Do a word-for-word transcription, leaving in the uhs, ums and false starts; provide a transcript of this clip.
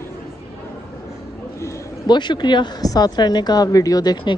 बहुत शुक्रिया साथ रहने का, वीडियो देखने।